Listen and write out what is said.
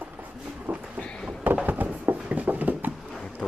Ito.